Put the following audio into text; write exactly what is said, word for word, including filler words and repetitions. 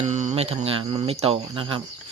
มันไม่ทำงานมันไม่ต่อนะครับ